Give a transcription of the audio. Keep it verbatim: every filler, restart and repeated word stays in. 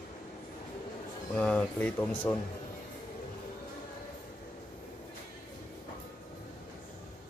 Mga Klay Thompson.